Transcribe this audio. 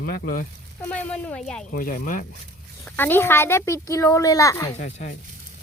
มากเลย ทำไมมันหน่วยใหญ่ หัวใหญ่มาก อันนี้ขายได้เป็นกิโลเลยล่ะ ใช่ใช่ใช่